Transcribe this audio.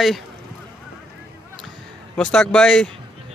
মোস্তাক ভাই।